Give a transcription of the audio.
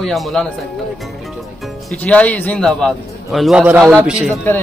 या मौलाना साहब की तरफ। PTI जिंदाबाद। لوا به راولو پیچھے۔